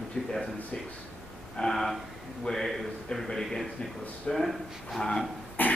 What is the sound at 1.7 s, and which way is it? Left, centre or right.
Speech, centre.